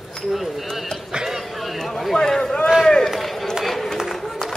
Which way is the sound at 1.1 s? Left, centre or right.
Right.